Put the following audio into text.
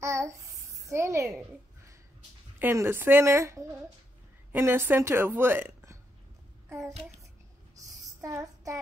A center. In the center? Mm-hmm. In the center of what? Of stuff that.